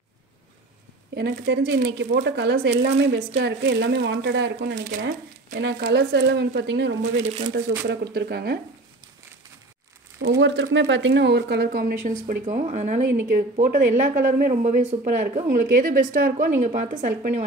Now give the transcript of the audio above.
எனக்கு தெரிஞ்சு இன்றைக்கி போட்ட கலர்ஸ் எல்லாமே பெஸ்ட்டாக இருக்குது, எல்லாமே வாண்டடாக இருக்கும்னு நினைக்கிறேன். ஏன்னா கலர்ஸ் எல்லாம் வந்து பார்த்திங்கன்னா ரொம்பவே டிஃப்ரெண்ட்டாக சூப்பராக கொடுத்துருக்காங்க. ஒவ்வொருத்தருக்குமே பார்த்திங்கன்னா ஒவ்வொரு கலர் காம்பினேஷன்ஸ் பிடிக்கும். அதனால் இன்றைக்கி போட்டது எல்லா கலருமே ரொம்பவே சூப்பராக இருக்குது. உங்களுக்கு எது பெஸ்ட்டாக இருக்கோ நீங்கள் பார்த்து செலக்ட் பண்ணி.